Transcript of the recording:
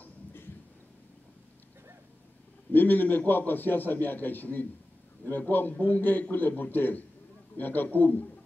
Mimi nimekuwa kwa siasa miaka 20. Nimekuwa mbunge kule Butere miaka 10.